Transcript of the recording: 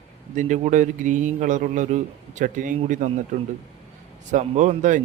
ഇതിന്റെ കൂടെ ഒരു ഗ്രീൻ കളറുള്ളൊരു ചട്ടിനിയും കൂടി തന്നിട്ടുണ്ട്. സംഭവം എന്താ?